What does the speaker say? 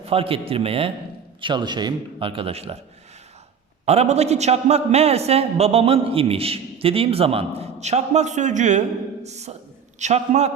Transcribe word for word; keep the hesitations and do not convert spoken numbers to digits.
Fark ettirmeye çalışayım arkadaşlar. Arabadaki çakmak meğerse babamın imiş dediğim zaman çakmak sözcüğü çakmak.